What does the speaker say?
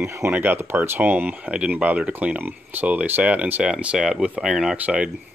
When I got the parts home, I didn't bother to clean them. So they sat and sat and sat with iron oxide.